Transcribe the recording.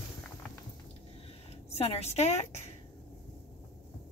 Center stack.